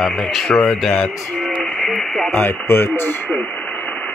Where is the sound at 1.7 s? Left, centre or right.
Centre.